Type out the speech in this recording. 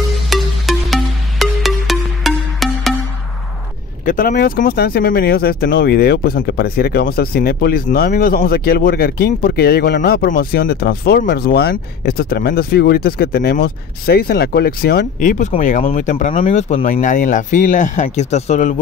¿Qué tal, amigos? ¿Cómo están? Sean bienvenidos a este nuevo video. Pues aunque pareciera que vamos al Cinépolis, no, amigos, vamos aquí al Burger King porque ya llegó la nueva promoción de Transformers One. Estas tremendas figuritas que tenemos, 6 en la colección. Y pues como llegamos muy temprano, amigos, pues no hay nadie en la fila. Aquí está solo el